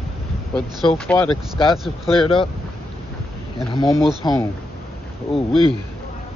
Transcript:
But so far the skies have cleared up and I'm almost home. Ooh wee.